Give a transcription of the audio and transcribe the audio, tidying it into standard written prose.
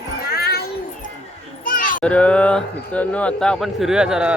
तर मित्रांनो, आता आपण फिरूया जरा.